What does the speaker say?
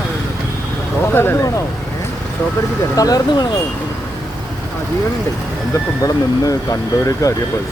ഷോക്കല്ലേ? ഷോക്കടിച്ചിട്ടല്ലേ? തളർന്നു വീണതാവും. ആ, ജീവനുണ്ട്. എന്താ ഇവിടെ നിന്ന് കണ്ടവരൊക്കെ അറിയാം.